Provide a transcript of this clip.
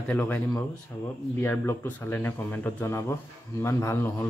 ইয়াতে লগাই দিম বাৰু, চাব। বিয়াৰ ব্লগটো চালে নে কমেণ্টত জনাব। ইমান ভাল নহ'ল।